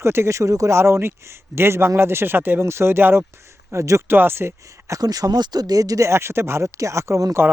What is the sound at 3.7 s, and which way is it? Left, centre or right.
Speech, right.